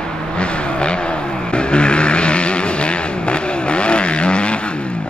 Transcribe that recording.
(no speech)